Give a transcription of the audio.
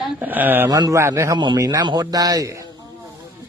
เออ มันหว่านได้ เขาบ่มีน้ำหดได้